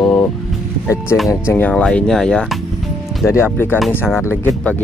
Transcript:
exchange-exchange yang lainnya ya. Jadi aplikasi ini sangat legit bagi